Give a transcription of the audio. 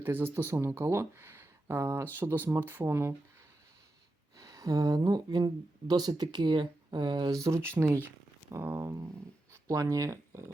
Застосунок Allo. Щодо смартфону, ну, він досить таки зручний в плані.